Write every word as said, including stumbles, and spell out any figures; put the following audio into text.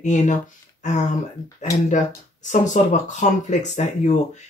In um, and uh, some sort of a conflicts that you.